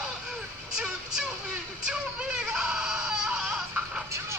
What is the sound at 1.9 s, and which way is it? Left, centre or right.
Baby cry, centre.